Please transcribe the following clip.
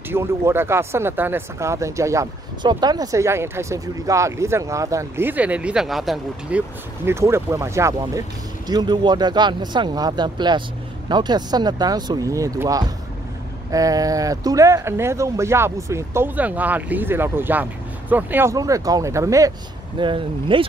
Deontay Wilder က12တန်းနဲ့15တန်းကြာရမယ်ဆိုတော့တန်း20ရရင် Tyson Fury က45တန်း40နဲ့45တန်းကိုဒီနေ့ထိုးတဲ့ပွဲမှာရသွားမယ်။ Deontay Wilder က25တန်း plus နောက်ထပ်12တန်းဆိုရင်သူကသူလည်းအနည်းဆုံးမရဘူးဆိုရင်35 40လောက်တော့ရမယ်ဆိုတော့နှစ်ယောက်စလုံးတော့ကောင်းတယ်။ဒါပေမဲ့ next